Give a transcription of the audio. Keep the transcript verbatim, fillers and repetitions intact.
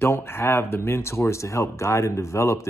don't have the mentors to help guide and develop